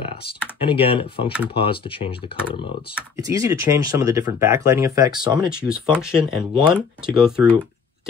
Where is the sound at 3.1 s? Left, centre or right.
Centre.